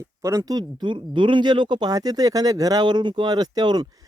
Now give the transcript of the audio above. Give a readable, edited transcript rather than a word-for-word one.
परंतु दुरून जे लोक पाहते तर एखाद्या घरावरून किंवा रस्त्यावरून.